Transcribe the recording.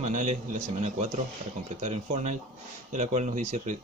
Semanales de la semana 4 para completar en Fortnite, de la cual nos dice: